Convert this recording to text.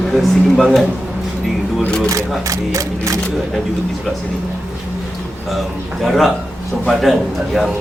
Keseimbangan di dua-dua pihak, di Indonesia dan juga di sebelah sini. Jarak sempadan yang